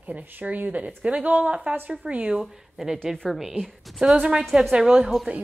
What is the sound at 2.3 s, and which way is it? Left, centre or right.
Speech, centre.